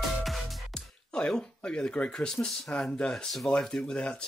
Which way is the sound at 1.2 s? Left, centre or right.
Left.